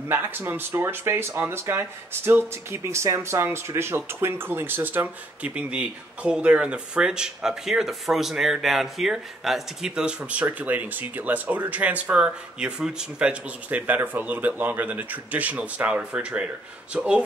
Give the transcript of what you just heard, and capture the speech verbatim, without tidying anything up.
Maximum storage space on this guy, still t- keeping Samsung's traditional twin cooling system, keeping the cold air in the fridge up here, the frozen air down here, uh, to keep those from circulating so you get less odor transfer, your fruits and vegetables will stay better for a little bit longer than a traditional style refrigerator. So overall,